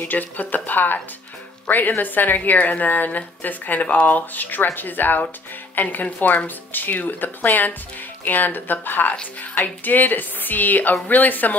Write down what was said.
You just put the pot right in the center here, and then this kind of all stretches out and conforms to the plant and the pot. I did see a really similar